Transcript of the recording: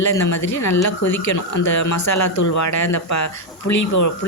இந்த மாதிரி நல்லா கொதிக்கணும். அந்த மசாலா தூள் வாடை, அந்த புளி.